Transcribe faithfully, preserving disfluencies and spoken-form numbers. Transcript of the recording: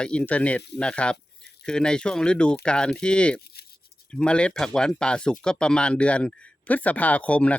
อินเทอร์เน็ตนะครับ คือในช่วงฤดูกาลที่ เมล็ดผักหวานป่าสุกก็ประมาณเดือนพฤษภาคมนะ